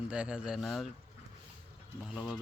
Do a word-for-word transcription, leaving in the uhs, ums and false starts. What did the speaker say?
দেখা যায় না ভালোভাবে।